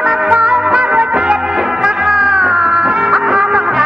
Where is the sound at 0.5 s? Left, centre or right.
Centre.